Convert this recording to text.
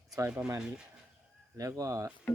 ซอยประมาณนี้ แล้วก็